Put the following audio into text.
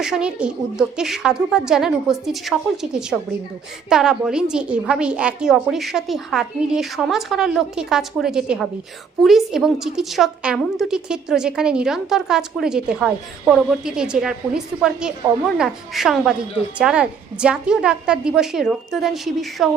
প্রশাসনের এই উদ্যোগকে সাধুবাদ জানান উপস্থিত সকল চিকিৎসকবৃন্দ। তারা বলেন যে এভাবেই একে অপরের সাথে হাত মিলিয়ে সমাজ করার লক্ষ্যে কাজ করে যেতে হবে। পুলিশ এবং চিকিৎসক এমন দুটি ক্ষেত্র যেখানে নিরন্তর কাজ করে যেতে হয়। পরবর্তীতে জেলার পুলিশ সুপারকে অমরনাথ সাংবাদিকদের জানান, জাতীয় ডাক্তার দিবসে রক্তদান শিবির সহ।